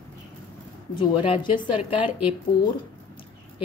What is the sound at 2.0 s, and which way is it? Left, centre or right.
Speech, centre.